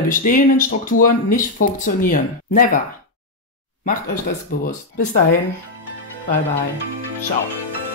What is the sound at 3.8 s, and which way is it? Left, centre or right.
Speech, left.